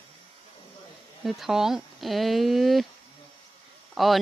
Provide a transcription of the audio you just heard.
ดูท้อง เออ อ๋อ